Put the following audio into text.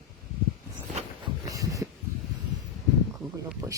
Gugulo po.